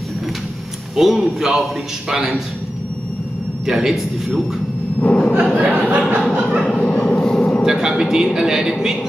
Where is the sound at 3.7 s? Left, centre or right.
Centre.